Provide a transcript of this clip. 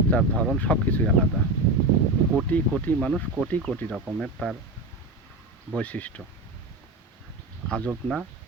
তার ধরন সব কিছুই আলাদা। কোটি কোটি মানুষ, কোটি কোটি রকমের তার বৈশিষ্ট্য। আজব না?